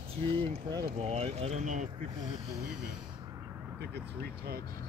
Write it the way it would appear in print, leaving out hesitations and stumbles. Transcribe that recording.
Too incredible. I don't know if people would believe it. I think it's retouched.